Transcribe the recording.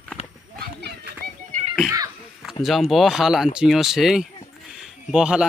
Jang bo hala nching yo se. Bo hala.